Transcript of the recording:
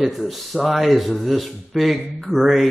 At the size of this big gray